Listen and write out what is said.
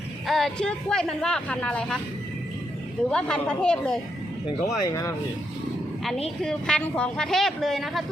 ชื่อกล้วยมันว่าพันธุ์อะไรคะ หรือว่าพันธุ์พระเทพเลย เห็นเขาว่าอย่างนั้นนะพี่ อันนี้คือพันธุ์ของพระเทพเลยนะคะ